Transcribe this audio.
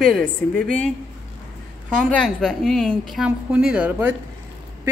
برسیم. ببین خانم رنجبر این کمخونی داره، باید.